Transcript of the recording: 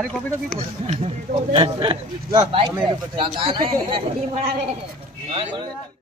લા, અમે.